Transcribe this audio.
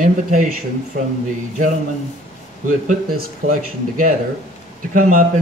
Invitation from the gentleman who had put this collection together to come up.